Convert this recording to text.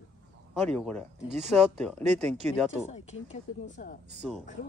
あるよ、これ。実際あったよ。0.9であと。めっちゃさ、見客のさ、そう。黒。